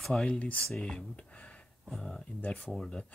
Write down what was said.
File is saved in that folder.